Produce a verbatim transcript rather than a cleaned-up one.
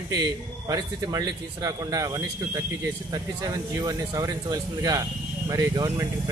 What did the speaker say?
పరిస్థితి మళ్ళీ తీసుకురాకుండా one is to thirty చేసి థర్టీ సెవెన్ జీవోని సవరించవలసిందిగా మరి గవర్నమెంట్కి.